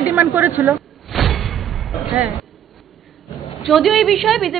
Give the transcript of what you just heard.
Demand করেছিল। হ্যাঁ। যদিও এই বিষয়ে বিজেপি।